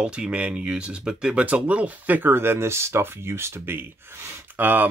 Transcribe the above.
Ultiman uses, but it's a little thicker than this stuff used to be.